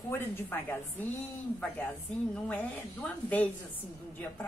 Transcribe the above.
Cura devagarzinho, devagarzinho, não é de uma vez assim, de um dia para